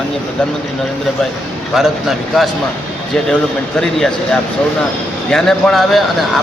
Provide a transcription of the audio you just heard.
માનનીય પ્રધાનમંત્રી નરેન્દ્રભાઈ ભારતના વિકાસમાં જે ડેવલપમેન્ટ કરી રહ્યા છે એ આપ સૌના ધ્યાને પણ આવે અને.